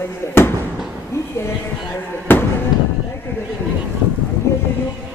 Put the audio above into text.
Dies gelek.